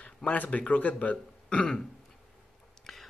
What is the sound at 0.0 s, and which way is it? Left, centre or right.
Speech, left.